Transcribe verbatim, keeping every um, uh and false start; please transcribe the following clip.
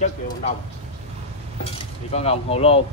Chất liệu bằng đồng. Thì con rồng hồ lô.